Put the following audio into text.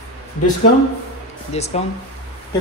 Discount? Discount.